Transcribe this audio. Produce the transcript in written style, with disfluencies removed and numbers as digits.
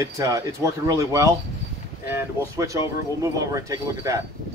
It's working really well, and we'll switch over, we'll move over and take a look at that.